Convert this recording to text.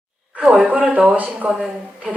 그 얼굴을 넣으신 거는.